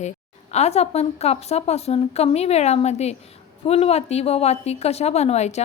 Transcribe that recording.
आज आपण कापसापासून कमी वेळामध्ये फुलवाती व वाती कशा बनवायच्या.